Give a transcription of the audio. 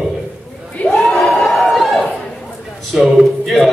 With it. So,